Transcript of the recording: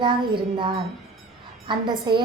இருந்தால் அந்த செயல்.